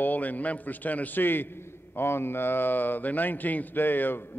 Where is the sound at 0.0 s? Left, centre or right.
Left.